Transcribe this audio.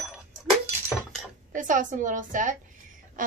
This awesome little set.